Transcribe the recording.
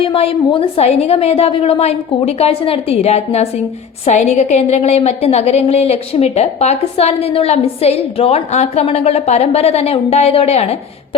യുമായും 3 സൈനിക മേധാവികളുമായും കൂടിക്കാഴ്ച നടത്തി രാജ്നാഥ് സിംഗ്. സൈനിക കേന്ദ്രങ്ങളെയും മറ്റ് നഗരങ്ങളെയും ലക്ഷ്യമിട്ട് പാകിസ്ഥാനിൽ നിന്നുള്ള മിസൈൽ, ഡ്രോൺ ആക്രമണങ്ങളുടെ പരമ്പര തന്നെ ഉണ്ടായതോടെയാണ്.